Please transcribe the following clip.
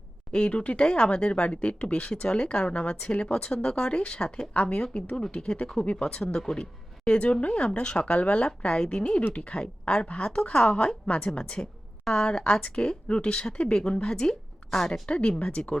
এই রুটিটাই আমাদের বাড়িতে একটু বেশি চলে, কারণ আমার ছেলে পছন্দ করে, সাথে আমিও কিন্তু রুটি খেতে খুবই পছন্দ করি। সেজন্যই আমরা সকালবেলা প্রায় দিনই রুটি খাই, আর ভাতও খাওয়া হয় মাঝে মাঝে। আর আজকে রুটির সাথে বেগুন ভাজি আর একটা ডিম ভাজি করব।